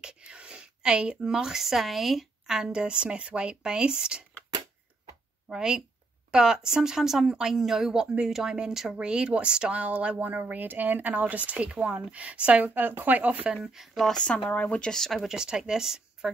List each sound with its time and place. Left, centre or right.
0.0 s a woman's voice: right
5.5 s a woman's voice: centre
9.8 s speech: right
13.7 s a woman's voice: centre
14.0 s speech: centre
14.5 s speech: left
14.9 s speech: centre
15.1 s a woman's voice: centre